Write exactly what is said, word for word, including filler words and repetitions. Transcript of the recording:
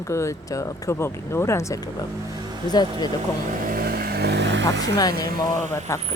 그 저 교복이 노란색 교복. 부잣집에도 공무원. 박심하니 뭐 박.